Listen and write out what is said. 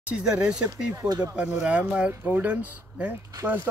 This is the recipe for the Panorama Goldens. Eh? First